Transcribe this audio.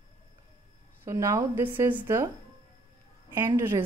So now this is the end result.